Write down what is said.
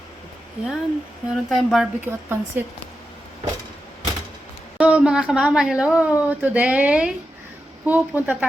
Yan, meron tayong barbecue at pansit. Hello mga kamama, hello! Today, pupunta tayo.